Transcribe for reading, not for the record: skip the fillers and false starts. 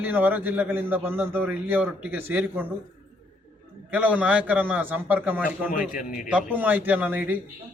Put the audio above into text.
ಇಲ್ಲಿನ ಹೊರ ಜಿಲ್ಲೆಗಳಿಂದ ಬಂದಂಥವರು ಇಲ್ಲಿಯವರೊಟ್ಟಿಗೆ ಸೇರಿಕೊಂಡು ಕೆಲವು ನಾಯಕರನ್ನು ಸಂಪರ್ಕ ಮಾಡಿಕೊಂಡು ತಪ್ಪು ಮಾಹಿತಿಯನ್ನು ನೀಡಿ.